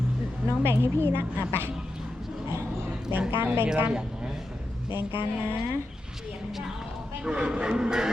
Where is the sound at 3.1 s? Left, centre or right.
Right.